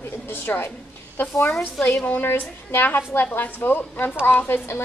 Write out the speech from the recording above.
Destroyed. The former slave owners now have to let blacks vote, run for office, and